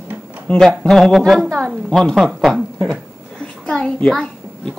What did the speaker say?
Enggak mau bobo. Nonton. Mau nonton. Ya.